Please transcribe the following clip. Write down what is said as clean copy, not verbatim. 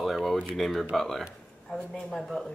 What would you name your butler? I would name my butler.